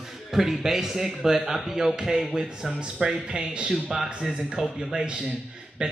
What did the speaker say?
Pretty basic, but I'd be okay with some spray paint, shoe boxes, and copulation.